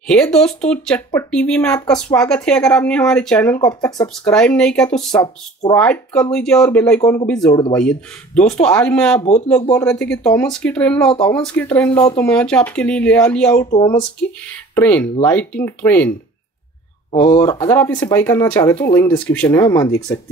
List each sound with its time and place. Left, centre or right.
0.0 s speech: centre
5.2 s speech: centre
5.8 s speech: centre
13.7 s speech: left
14.2 s speech: centre
17.3 s speech: centre